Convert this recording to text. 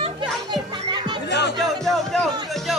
Jauh, jauh, jauh, jauh, duduk jauh.